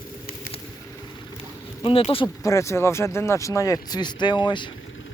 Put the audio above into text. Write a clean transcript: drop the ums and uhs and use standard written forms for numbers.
Ну не то, щоб перецвіла, вже де починає цвісти ось.